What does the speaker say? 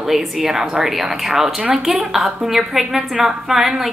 Lazy and I was already on the couch, and like getting up when you're pregnant is not fun. Like